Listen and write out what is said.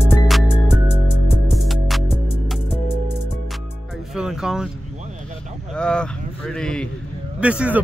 How you feeling, Colin? Pretty. This is the